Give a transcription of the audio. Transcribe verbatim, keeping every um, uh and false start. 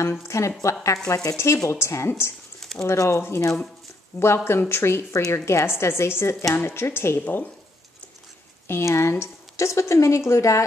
Um, kind of act like a table tent, a little, you know, welcome treat for your guest as they sit down at your table. And just with the mini glue dot,